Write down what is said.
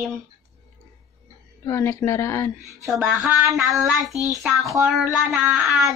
Doa naik kendaraan. Subhanallazi sakhkhara lana.